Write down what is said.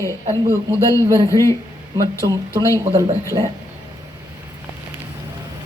அன்பு முதல்வர்கள் மற்றும் துணை முதல்வர்களே.